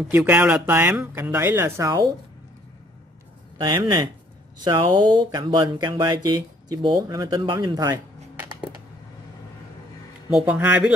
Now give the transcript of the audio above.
Chiều cao là 8, cạnh đáy là 6. 8 nè, 6 cạnh bình căn 3 chia 4, lấy máy tính bấm giùm thầy. 1/2 viết.